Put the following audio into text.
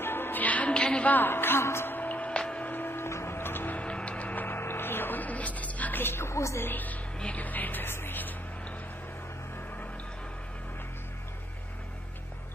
Wir haben keine Wahl. Kommt. Hier unten ist es wirklich gruselig. Mir gefällt das nicht.